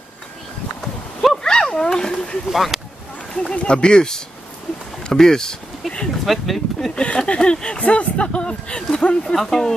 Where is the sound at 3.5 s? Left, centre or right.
Centre.